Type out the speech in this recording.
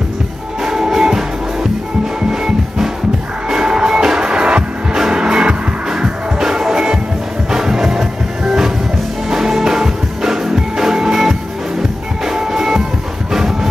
(no speech)